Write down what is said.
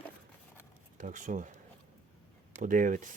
Так що подивитися.